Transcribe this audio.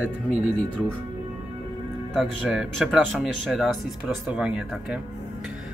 ml. Także przepraszam jeszcze raz i sprostowanie takie.